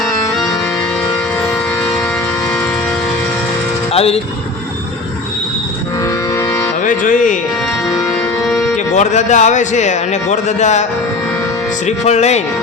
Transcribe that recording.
આવી રીતે હવે જોઈએ કે ગોરદાદા આવે છે અને ગોરદાદા શ્રીફળ લઈને.